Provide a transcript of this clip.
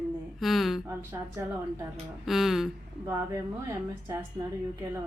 వాళ్ళు షార్జాలో ఉంటారు. బాబేమో ఎంఎస్ చేస్తున్నాడు, యూకేలో.